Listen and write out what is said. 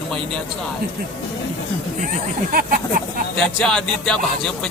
महिन्याचं आहे. त्याच्या आधी त्या भाजप.